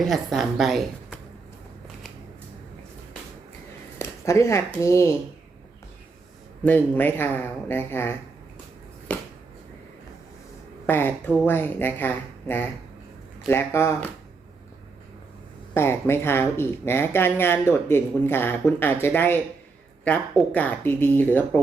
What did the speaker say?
ฤหัส3ใบ พฤหัสมี1ไม้เท้านะคะ8ถ้วยนะคะนะ และก็8ไม้เท้าอีกนะ การงานโดดเด่นคุณขาคุณอาจจะได้ รับโอกาสดีๆ หรือโปร